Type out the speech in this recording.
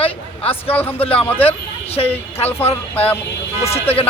আজকে আলহামদুলিল্লাহ আমাদের সেই খালপাড় মসজিদ থেকে।